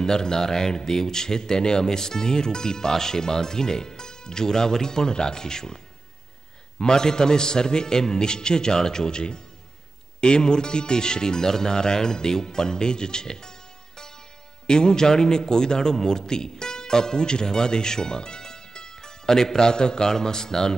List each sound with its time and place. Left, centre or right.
0.0 s a man's voice: centre
6.8 s a man's voice: left